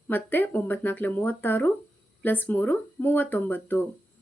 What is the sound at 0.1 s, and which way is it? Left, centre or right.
Speech, centre.